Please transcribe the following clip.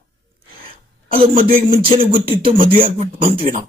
ಅದು ಮದುವೆಗೆ ಮುಂಚೆನೇ ಗೊತ್ತಿತ್ತು, ಮದುವೆ ಆಗ್ಬಿಟ್ಟು ಬಂದ್ವಿ ನಾವು.